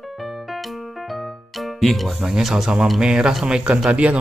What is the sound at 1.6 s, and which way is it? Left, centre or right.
Speech, centre.